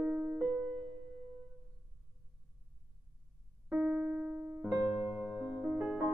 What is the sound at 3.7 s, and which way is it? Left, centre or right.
Keyboard, centre.